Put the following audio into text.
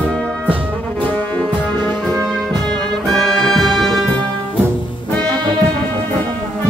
(no speech)